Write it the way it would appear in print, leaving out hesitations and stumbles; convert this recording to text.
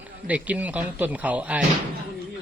ได้กินของต้นเขาอาย